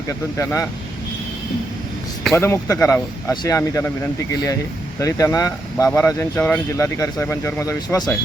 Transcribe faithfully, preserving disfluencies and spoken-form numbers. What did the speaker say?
तालुक्यातून त्यांना पदमुक्त करावं अशी आम्ही त्यांना विनंती केली आहे. तरी त्यांना बाबाराजांच्यावर आणि जिल्हाधिकारी साहेबांच्यावर माझा विश्वास आहे.